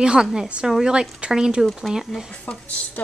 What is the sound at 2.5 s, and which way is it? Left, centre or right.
Speech, left.